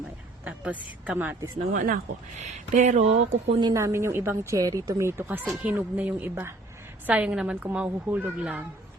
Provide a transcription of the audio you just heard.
Tapos kamatis, nanguha na ako. Pero kukunin namin yung ibang cherry tomato kasi hinog na yung iba. Sayang naman kung mahuhulog lang.